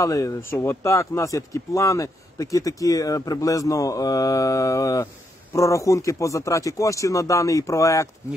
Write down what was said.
Що от так, в нас є такі плани, такі приблизно прорахунки по затраті коштів на даний проект.